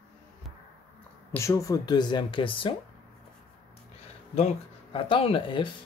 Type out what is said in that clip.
نشوفو deuxième question. Donc عطاونا f.